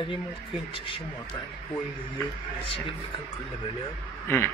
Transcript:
هادي ممكن حتى شي معطى على الوالدة ديالي، هادشي اللي كنقلب عليها.